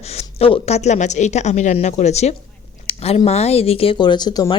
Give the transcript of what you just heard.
ও কাতলা মাছ, এইটা আমি রান্না করেছি। আর মা এদিকে করেছে তোমার।